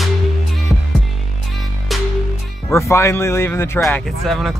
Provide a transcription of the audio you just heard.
We're finally leaving the track. It's 7